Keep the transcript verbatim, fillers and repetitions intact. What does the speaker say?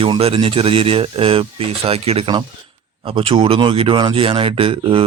കൊണ്ട് അരിഞ്ഞ് ചെറിയ ചെറിയ പീസാക്കി എടുക്കണം. അപ്പോൾ ചൂട് നോക്കിയിട്ട് വേണം ചെയ്യാനായിട്ട്.